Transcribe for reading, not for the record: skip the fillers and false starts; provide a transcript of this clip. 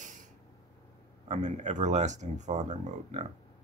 I'm in everlasting father mode now.